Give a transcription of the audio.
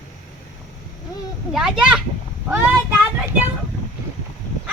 જા જા. ઓય, તાર જવું.